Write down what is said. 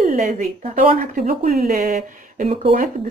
زيت. طبعا هكتب لكم المكونات في.